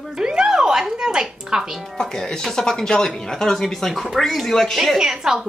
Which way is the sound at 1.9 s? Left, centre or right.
Centre.